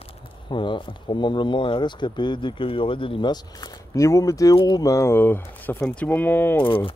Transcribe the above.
Voilà, probablement un rescapé dès qu'il y aurait des limaces. Niveau météo, ben, ça fait un petit moment.